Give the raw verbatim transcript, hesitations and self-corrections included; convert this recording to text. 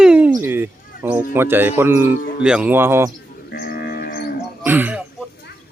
โอ้หัวใจคนเลี้ยงงัวเฮา